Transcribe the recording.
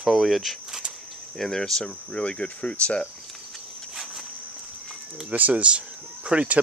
Foliage, and there's some really good fruit set. This is pretty typical.